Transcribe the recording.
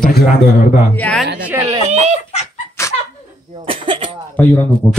Está llorando de verdad. Está llorando por